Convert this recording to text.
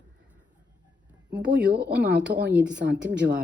Boyu 16-17 santim civarı.